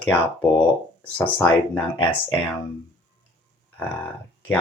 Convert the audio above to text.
Quiapo sa side ng SM.